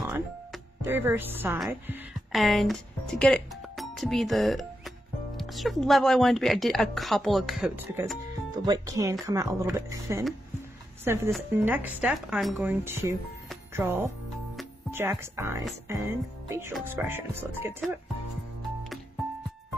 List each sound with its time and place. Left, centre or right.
0.0 s a woman's voice: centre